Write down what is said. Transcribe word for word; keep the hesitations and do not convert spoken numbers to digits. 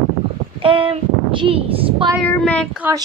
M G Spider-Man costume.